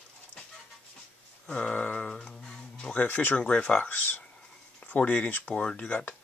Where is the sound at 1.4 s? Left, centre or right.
Left.